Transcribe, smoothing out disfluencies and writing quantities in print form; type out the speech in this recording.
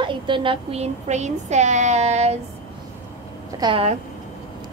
Ito na, Queen Princess. Tsaka,